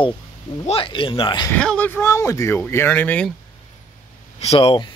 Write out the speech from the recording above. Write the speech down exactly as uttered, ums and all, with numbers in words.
What in the hell is wrong with you? You know what I mean? So.